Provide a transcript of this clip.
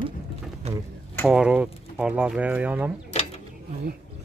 Farlar beri yonami?